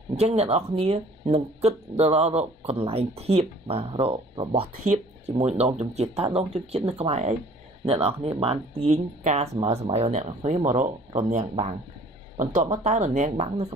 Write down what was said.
អញ្ចឹងអ្នកនរគ្នានឹងគិតដល់រកកន្លែងធៀប បាទ រករបស់ធៀបជាមួយដងទង់ជាតិ តើដងទង់ជាតិនៅក្បែរអី? អ្នកនរគ្នាបានទាញការសម័យសម័យរបស់អ្នកនរគ្នាមករករនាំងបាំង។ បន្ទាប់មកតើរនាំងបាំងនៅ